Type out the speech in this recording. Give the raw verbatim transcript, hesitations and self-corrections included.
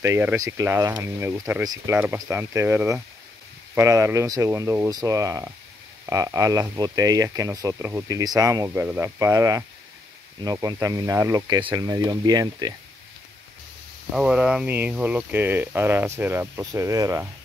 Botellas recicladas, a mí me gusta reciclar bastante, ¿verdad? Para darle un segundo uso a, a, a las botellas que nosotros utilizamos, ¿verdad? Para no contaminar lo que es el medio ambiente. Ahora mi hijo lo que hará será proceder a,